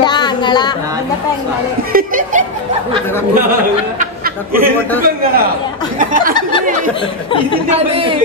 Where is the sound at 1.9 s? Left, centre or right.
Right.